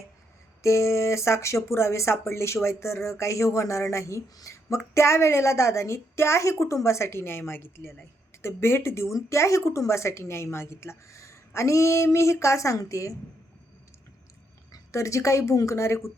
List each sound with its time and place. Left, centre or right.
0.6 s a woman's voice: left
14.7 s speech: left